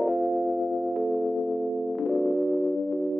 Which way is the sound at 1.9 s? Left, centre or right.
Centre.